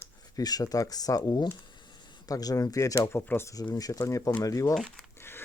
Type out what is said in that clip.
Wpiszę tak SAU, tak żebym wiedział po prostu, żeby mi się to nie pomyliło.